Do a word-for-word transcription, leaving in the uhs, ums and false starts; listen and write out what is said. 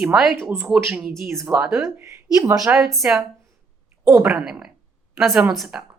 Мають узгоджені дії з владою і вважаються обраними. Назвемо це так.